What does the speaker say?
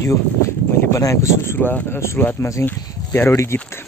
Video मैले बनाएको छु। सुरुवातमा चाहिँ प्यारोडी गीत।